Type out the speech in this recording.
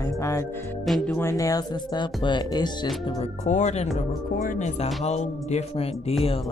I've been doing nails and stuff, but it's just the recording. The recording is a whole different deal.